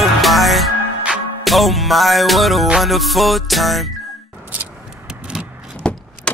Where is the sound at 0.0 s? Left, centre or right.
Centre.